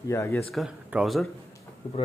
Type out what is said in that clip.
ये आ गया इसका ट्राउज़र, पूरा।